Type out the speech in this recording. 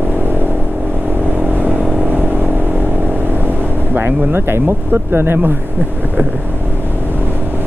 Bạn mình nó chạy mất tích rồi anh em ơi.